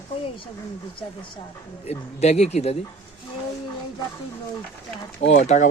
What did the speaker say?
কই এইসব দিচ্ছা। ব্যাগে কি দাদি? এইটা তুই লই। ও, টাকা।